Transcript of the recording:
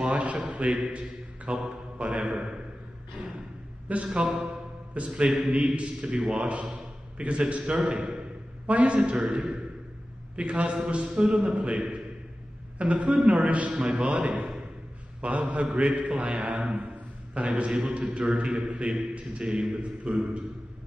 Wash a plate, cup, whatever. This cup, this plate needs to be washed because it's dirty. Why is it dirty? Because there was food on the plate, and the food nourished my body. Wow, how grateful I am that I was able to dirty a plate today with food.